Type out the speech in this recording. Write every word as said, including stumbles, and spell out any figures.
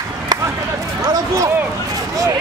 Bora, vô!